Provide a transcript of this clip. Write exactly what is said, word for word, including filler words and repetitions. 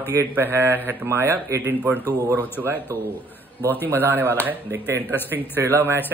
अड़तालीस पे है हेटमायर, अठारह point two over हो चुका है, तो बहुत ही मजा आने वाला है। देखते हैं, interesting thriller match है।